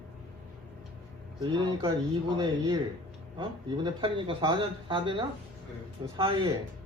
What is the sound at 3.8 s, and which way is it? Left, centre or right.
Speech, centre.